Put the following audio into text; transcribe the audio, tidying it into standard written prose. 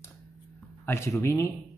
Al Cherubini.